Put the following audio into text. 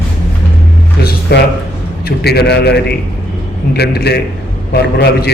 പ്രശസ്ത ചുട്ടി കലാകാരി ഇംഗ്ലണ്ടിലെ ബാർബറ വിജയ.